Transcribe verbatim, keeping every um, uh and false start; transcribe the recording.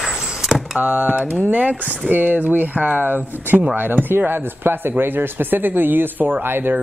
Uh, next is we have two more items. Here I have this plastic razor specifically used for either